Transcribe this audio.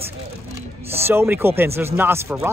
So many cool pins. There's Nosferatu.